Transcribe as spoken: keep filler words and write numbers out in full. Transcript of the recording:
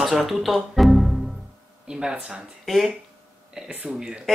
Ma soprattutto imbarazzanti. E? È stupido.